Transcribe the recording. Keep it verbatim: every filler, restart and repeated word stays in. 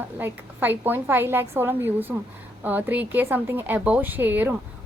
Like five point five ലാക്സോളം വ്യൂസും three K something above ഷെയറും.